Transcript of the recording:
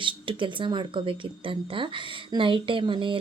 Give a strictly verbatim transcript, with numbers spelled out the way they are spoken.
ಎಷ್ಟು ಕೆಲಸ ಮಾಡ್ಕೋಬೇಕಿತ್ತಂತ. ನೈಟೇ ಮನೆ.